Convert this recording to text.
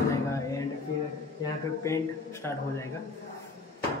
जाएगा एंड फिर यहाँ पे पेंट स्टार्ट हो जाएगा।